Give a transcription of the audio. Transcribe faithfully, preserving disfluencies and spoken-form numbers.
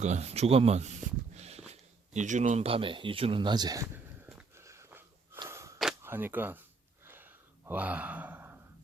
그러니까 주간만 이 주는 밤에, 이 주는 낮에 하니까 와.